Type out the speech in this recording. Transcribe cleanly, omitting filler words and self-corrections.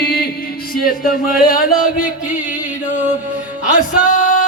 शेतमळ्याला विकीन असा.